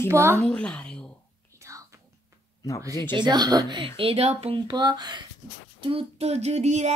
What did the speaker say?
Sì, ma non urlare, oh. No, così non c'è sempre. E dopo un po' tutto giù di.